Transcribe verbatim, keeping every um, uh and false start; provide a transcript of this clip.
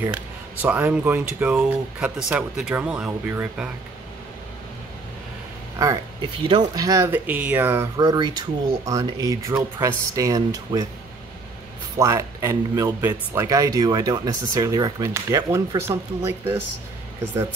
Here. So I'm going to go cut this out with the Dremel. I will be right back. Alright, if you don't have a uh, rotary tool on a drill press stand with flat end mill bits like I do, I don't necessarily recommend you get one for something like this, because that's